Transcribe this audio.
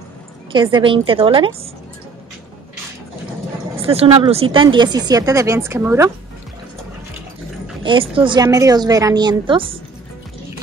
Que es de $20. Esta es una blusita en 17 de Vince Camuto. Estos ya medios veranientos.